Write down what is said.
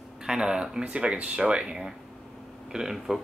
Kinda, let me see if I can show it here. Get it in focus.